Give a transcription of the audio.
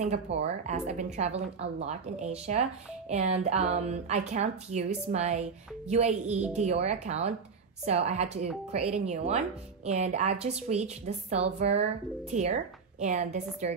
Singapore, as I've been traveling a lot in Asia, and I can't use my UAE Dior account, so I had to create a new one, and I've just reached the silver tier, and this is their